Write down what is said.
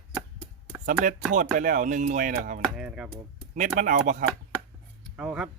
สำเร็จโทษไปแล้วหนึ่งหน่วยแล้วครับ แม่นครับผม เม็ดมันเอาบ่ครับ เอาครับ